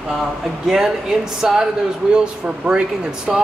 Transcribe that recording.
Again, inside of those wheels for braking and stopping.